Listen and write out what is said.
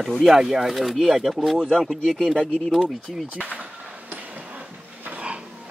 Oli ajja kulowooza nkugyeko endagiriro biki biki.